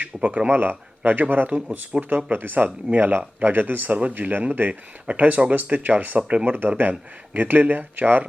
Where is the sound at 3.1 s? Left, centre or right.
Right.